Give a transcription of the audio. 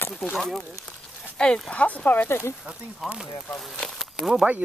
Hey, house is probably right there, dude. That thing's harmless. Yeah, probably. It will bite you.